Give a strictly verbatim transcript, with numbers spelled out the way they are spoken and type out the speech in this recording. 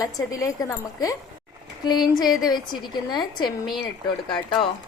തിളച്ചതിലേക്ക് നമുക്ക് ക്ലീൻ ചെയ്ത് വെച്ചിരിക്കുന്ന ചെമ്മീൻ ഇട്ട് കൊടുക്കാം കേട്ടോ.